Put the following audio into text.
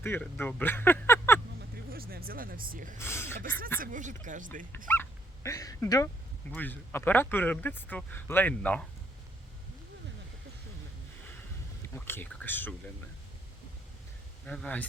Добре. Мама тревожная, взяла на всех. Обосраться может каждый. Да. Боже, апарат по виробництву лайна. Ну, наверное, какашулина. Окей, какашулина. Давай.